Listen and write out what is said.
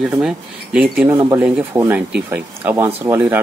में, लेकिन तीनों नंबर लेंगे 495। अब आंसर वाली।